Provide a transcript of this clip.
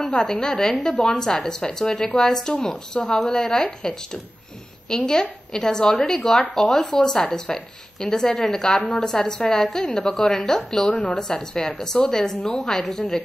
பார்த்தீங்கன்னா ரெண்டு bond satisfied. So it requires two more. So how will I write H2? இங்கே it has already got all four satisfied. இந்த side ரெண்டு கார்பனோட சாட்டிஸ்ஃபைடாக இருக்கு, இந்த பக்கம் ரெண்டு குளோரினோட சாட்டிஸ்ஃபையாக இருக்கு. So there is no hydrogen.